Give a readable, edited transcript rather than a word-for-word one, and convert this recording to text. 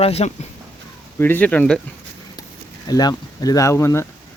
പ്രാവശ്യം പിടിച്ചിട്ടുണ്ട്. എല്ലാം വലുതാവുമെന്ന്.